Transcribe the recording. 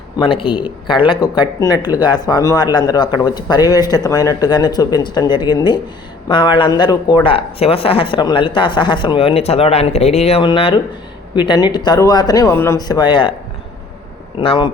మనకి కళ్ళకు కట్టినట్లుగా స్వామివార్లందరూ అక్కడ వచ్చి పరివేష్టితమైనట్టుగానే చూపించడం జరిగింది. మా వాళ్ళందరూ కూడా శివసహస్రం, లలితా సహస్రం ఇవన్నీ చదవడానికి రెడీగా ఉన్నారు. వీటన్నిటి తరువాతనే ఓం నమః శివాయ నామం.